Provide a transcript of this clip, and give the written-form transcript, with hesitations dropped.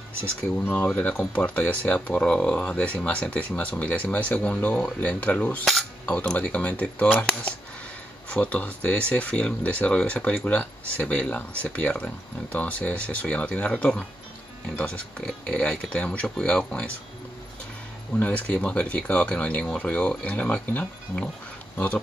Si es que uno abre la compuerta, ya sea por décimas, centésimas o milésimas de segundo, le entra luz, automáticamente todas las fotos de ese film, de ese rollo, de esa película, se velan, se pierden. Entonces eso ya no tiene retorno. Entonces hay que tener mucho cuidado con eso. Una vez que ya hemos verificado que no hay ningún rollo en la máquina, ¿no? Nosotros